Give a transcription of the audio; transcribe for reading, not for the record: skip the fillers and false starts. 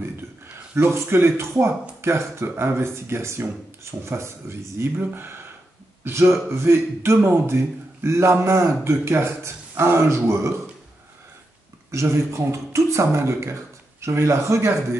Ai deux. Lorsque les trois cartes investigation sont face visible, je vais demander la main de cartes à un joueur. Je vais prendre toute sa main de cartes, je vais la regarder.